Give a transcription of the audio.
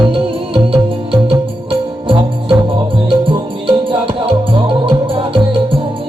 ভাবছো হবে তুমি যা চাও জগৎটাকে তুমি।